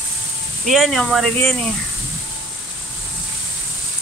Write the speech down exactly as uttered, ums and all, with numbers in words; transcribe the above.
Vieni amore, vieni.